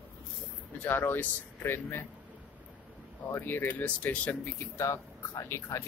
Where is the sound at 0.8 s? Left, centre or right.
Left.